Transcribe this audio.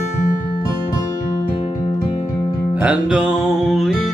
And only